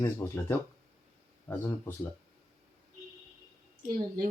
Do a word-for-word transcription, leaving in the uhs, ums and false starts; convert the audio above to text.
नाहीच पोचलं तो, अजून पोचला. ते.